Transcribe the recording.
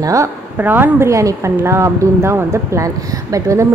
PRAN biryani பண்ணலாம் அப்படின்னு தான் வந்து பிளான். பட் வந்து